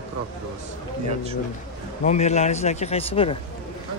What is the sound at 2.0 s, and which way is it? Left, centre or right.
Speech, centre.